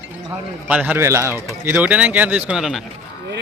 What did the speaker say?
16,000. Okay. ఇది ఒకటేనా ఇంకేమైనా తీసుకున్నారన్న?